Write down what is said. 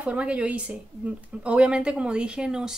Forma que yo hice. Obviamente, como dije, no.